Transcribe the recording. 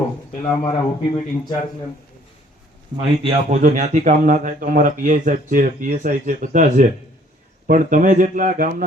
પેલા અમારા ઓપીબીટી ઇન્ચાર્જને માહિતી આપો. જો ત્યાંથી કામ ના થાય તો અમારા પીઆઈ સાહેબ છે, પીએસઆઈ છે, બધા છે. પણ તમે જેટલા ગામના